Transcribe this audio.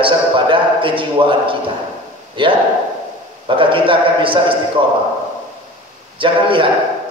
Kepada kejiwaan kita, ya, maka kita akan bisa istiqomah. Jangan lihat.